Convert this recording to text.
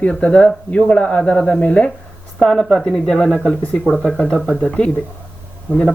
ಇರ್ತದ. ಇವುಗಳ ಆಧಾರದ ಮೇಲೆ ಸ್ಥಾನ ಪ್ರಾತಿನಿಧ್ಯಗಳನ್ನು ಕಲ್ಪಿಸಿ ಕೊಡ್ತಕ್ಕಂಥ ಪದ್ಧತಿ ಇದೆ. ಮುಂದಿನ.